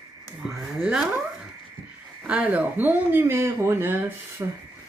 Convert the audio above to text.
Voilà. Alors, mon numéro 9.